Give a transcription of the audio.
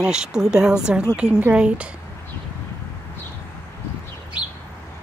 Spanish bluebells are looking great.